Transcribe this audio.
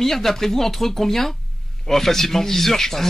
D'après vous, entre combien? Oh, facilement 10 heures, je pense.